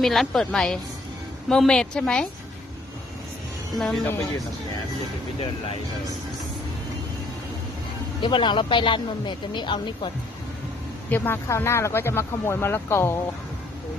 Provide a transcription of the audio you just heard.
มีร้านเปิดใหม่ Mermaid ใช่ไหม พี่ต้องไปยืนตรงเนี้ยพี่จะถึงพี่เดินไลท์เลย เดี๋ยววันหลังเราไปร้าน Mermaid ตรงนี้เอานี่ก่อน เดี๋ยวมาคราวหน้าเราก็จะมาขโมยมะละกอ